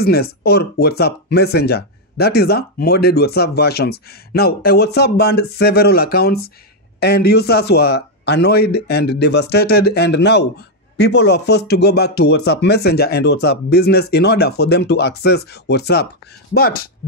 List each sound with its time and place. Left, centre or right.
0.0 s speech: left